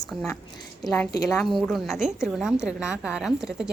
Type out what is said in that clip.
ఇలా మూడు ఉన్నది. త్రిగుణం త్రిగుణాకారం త్రిత.